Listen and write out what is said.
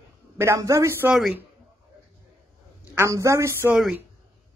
But I'm very sorry. I'm very sorry.